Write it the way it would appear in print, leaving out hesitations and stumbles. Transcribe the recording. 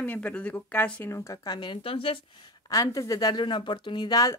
Pero digo, casi nunca cambian. Entonces, antes de darle una oportunidad